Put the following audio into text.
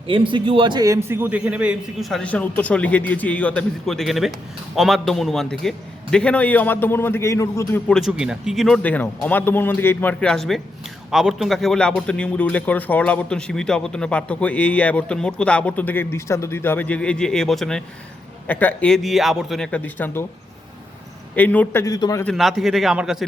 MCQ আছে, MCQ দেখে নেবে, এমসিকিউ সাজেশন উত্তর সহ লিখে দিয়েছি, এই অধ্যায় ভিজিট করে দেখে নেবে। অমাধ্যম অনুমান থেকে দেখে নাও, এই অমাধ্যম অনুমান থেকে এই নোটগুলো তুমি পড়েছো কি না, কী কী নোট দেখে নাও। অমাধ্যম অনুমান থেকে 8 মার্কের আসবে। আবর্তন কাকে বলে, আবর্তন নিয়মগুলো উল্লেখ করো, সরল আবর্তন, সীমিত আবর্তনের পার্থক্য, এই আবর্তন, মোট কথা আবর্তন থেকে দৃষ্টান্ত দিতে হবে, যে এই যে এ বচনে একটা এ দিয়ে আবর্তনে একটা দৃষ্টান্ত। এই নোটটা যদি তোমার কাছে না থেকে থাকে আমার কাছে।